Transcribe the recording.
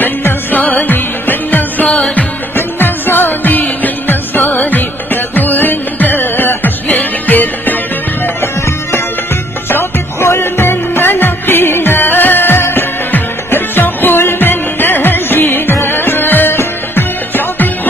من نزاني من نزاني من نزاني من نزاني أقول حشمت كر شاف تدخل من نقينا ارجع خل من هجينا. شاف.